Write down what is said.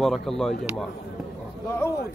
بارك الله يا جماعة.